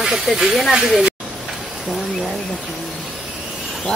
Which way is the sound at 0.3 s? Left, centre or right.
Centre.